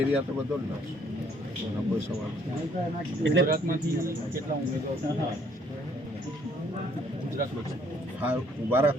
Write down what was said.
Area તો બધો જ લાવશું, એનો કોઈ સવાલ નથી. એટલે ગુજરાતમાંથી કેટલા ઉમેદવાર ગુજરાત લોકસભા? હા, ઊભા.